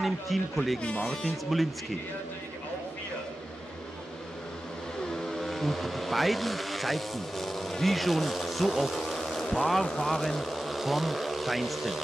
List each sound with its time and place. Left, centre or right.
0.0 s speech: centre
0.7 s speech: centre
1.5 s speech: centre
5.1 s speech: centre